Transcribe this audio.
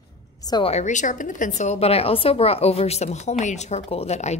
So I resharpened the pencil, but I also brought over some homemade charcoal that I